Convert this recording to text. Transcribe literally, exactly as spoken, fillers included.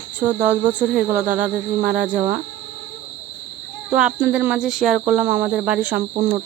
So দশ বছর হয়ে গেল দাদা দাদি মারা যাওয়া। তো আপনাদের মাঝে শেয়ার করলাম আমাদের বাড়ি সম্পূর্ণ।